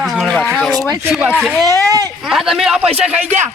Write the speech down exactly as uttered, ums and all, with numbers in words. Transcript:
શું વાત છે? આ તમે આ પૈસા ખાઈ ગયા.